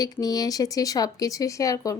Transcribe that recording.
নিয়ে এসেছি, সব কিছুই শেয়ার করব।